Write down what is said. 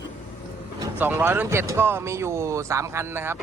200 รุ่น 7 ก็มีอยู่ 3 คันนะครับ